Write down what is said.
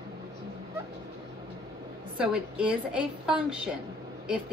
So it is a function if